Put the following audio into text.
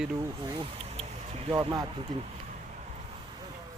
ดูโอ้โห สุดยอดมากจริงๆ